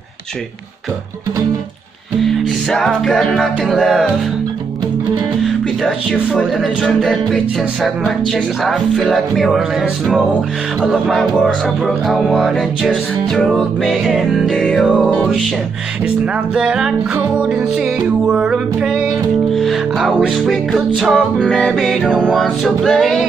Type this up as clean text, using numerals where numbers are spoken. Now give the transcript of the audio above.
Three, go. 'Cause I've got nothing left. Without your foot and the drum that beats inside my chest, I feel like mirrors and smoke. All of my words are broke. I wanna just throw me in the ocean. It's not that I couldn't see you were in pain. I wish we could talk, maybe no one's to blame.